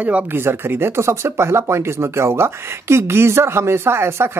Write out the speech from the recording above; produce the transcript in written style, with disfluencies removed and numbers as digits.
जब आप गीजर खरीदें तो सबसे पहला पॉइंट इसमें क्या होगा कि गीजर हमेशा ऐसा।